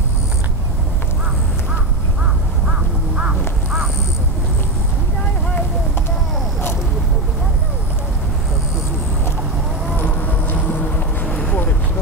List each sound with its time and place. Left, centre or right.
2.7 s crow: centre
9.9 s vehicle: left